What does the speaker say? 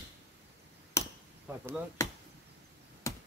Time for lunch.